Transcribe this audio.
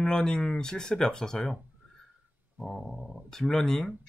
딥러닝 실습에 앞서서요. 딥러닝